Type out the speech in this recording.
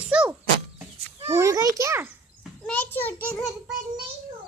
भूल गई क्या? मैं छोटे घर पर नहीं हूँ।